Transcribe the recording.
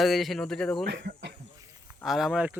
সেই নদীটা দেখুন। আর আমরা একটু।